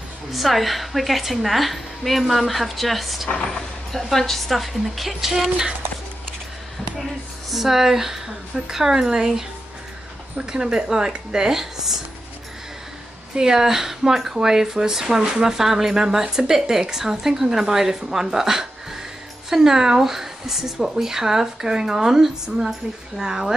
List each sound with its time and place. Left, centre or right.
0.3 s a woman's voice: centre
3.4 s a woman's voice: centre
7.5 s speech: centre; by 11.5 s right
11.5 s speech: centre
13.4 s speech: centre